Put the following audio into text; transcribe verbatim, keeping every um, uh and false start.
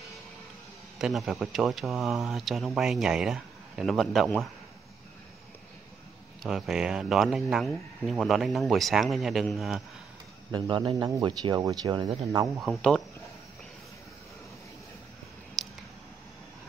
Tức là phải có chỗ cho cho nó bay nhảy đó, để nó vận động á. Rồi phải đón ánh nắng, nhưng mà đón ánh nắng buổi sáng thôi nha, đừng đừng đón ánh nắng buổi chiều, buổi chiều này rất là nóng mà không tốt.